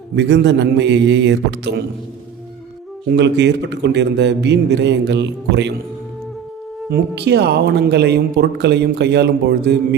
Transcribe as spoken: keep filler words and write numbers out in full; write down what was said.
மிகுந்த நன்மையையே ஏற்படுத்தும். உங்களுக்கு ஏற்பட்டு கொண்டிருந்த வீண் விரயங்கள் குறையும். முக்கிய ஆவணங்களையும் பொருட்களையும் கையாளும் பொழுது.